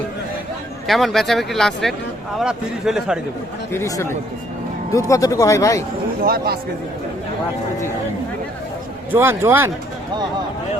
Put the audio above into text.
কেমন বেচা বিক্রি লাস্ট রেট? আমরা 30 হলে ছাড়ি দেবো। 30 হলে। দুধ কতটুকু হয় ভাই? দুধ হয় 5 কেজি। 5 কেজি। জোয়ান জোয়ান। হ্যাঁ।